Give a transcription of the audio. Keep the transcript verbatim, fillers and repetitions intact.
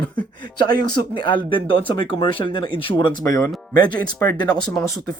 Tsaka yung suit ni Alden doon sa may commercial niya ng insurance ba yon? Medyo inspired din ako sa mga suit ni.